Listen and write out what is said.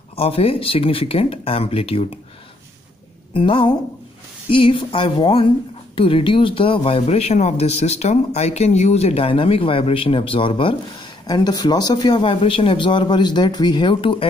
of a significant amplitude. Now, if I want to reduce the vibration of this system, I can use a dynamic vibration absorber. And the philosophy of vibration absorber is that we have to